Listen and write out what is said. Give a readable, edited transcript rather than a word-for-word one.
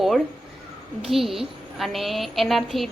ઘી અને એનાથી.